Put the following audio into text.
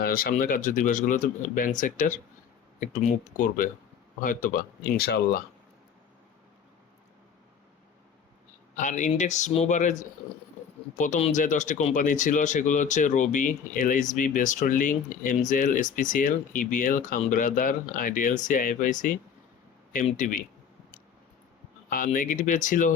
সামনের কার্য দিবসগুলোতে bank sector একটু মুভ করবে হয়তোবা, ইনশাআল্লাহ। আর ইন্ডেক্স মুভারে প্রথম যে 10টি কোম্পানি ছিল সেগুলো হচ্ছে Robi, LHB, best holding, MJL, SPCL, EBL, Khan brother, IDLC, IFIC, MTB. আর নেগেটিভে ছিল।